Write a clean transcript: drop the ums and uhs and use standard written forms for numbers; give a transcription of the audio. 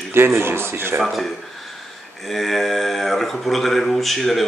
DNG, sì, certo. Infatti, recupero delle luci, delle